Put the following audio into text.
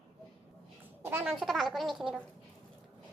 এবার মাংসটা ভালো করে মেখে নেব।